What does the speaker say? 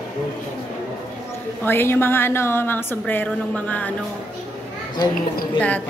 Oh, yan yung mga ano, mga sombrero ng mga ano dati.